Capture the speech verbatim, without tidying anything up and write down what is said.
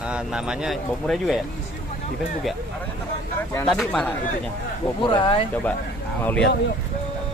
Uh, namanya Bob Murray juga ya? Di Facebook ya? Yang tadi mana itunya? Bob Murray. Coba mau lihat.